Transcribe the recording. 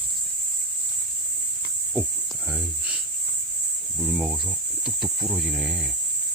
오, 아이씨. 물 먹어서 뚝뚝 부러지네.